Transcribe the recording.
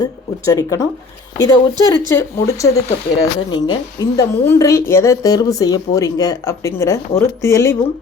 உச்சரிக்கணும். இதை உச்சரித்து முடித்ததுக்கு பிறகு நீங்கள் இந்த மூன்றில் எதை தேர்வு செய்ய போகிறீங்க அப்படிங்கிற ஒரு தெளிவும்.